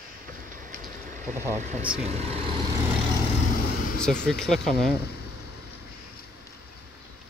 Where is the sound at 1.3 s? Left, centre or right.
Centre.